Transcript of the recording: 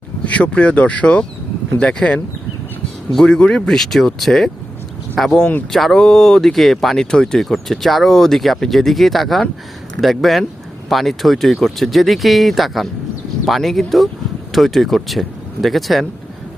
সুপ্রিয় দর্শক, দেখেন গুড়ি গুড়ি বৃষ্টি হচ্ছে এবং চারোদিকে পানি থই থই করছে। চারোদিকে আপনি যেদিকেই তাকান দেখবেন পানি থই থই করছে, যেদিকেই তাকান পানি কিন্তু থই থই করছে। দেখেছেন?